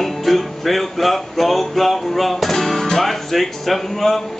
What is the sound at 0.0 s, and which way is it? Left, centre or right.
Music, centre.